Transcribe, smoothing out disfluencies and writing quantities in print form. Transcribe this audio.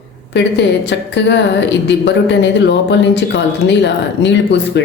పెడితే చక్కగా ఈ దిబ్బ రొట్టె అనేది లోపల నుంచి కాలుతుంది. ఇలా నీళ్లు పోసి.